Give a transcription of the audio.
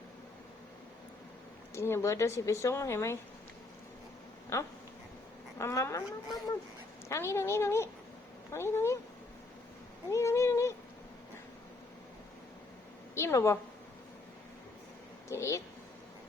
กินให้เบิด เดี๋ยวสิไปส่งให้ใหม่ เอา มา มา มา มา มา ทางนี้ ทางนี้ ทางนี้ ทางนี้ ทางนี้ ทางนี้ ทางนี้ ทางนี้ อิ่มแล้วบ่ กินอีก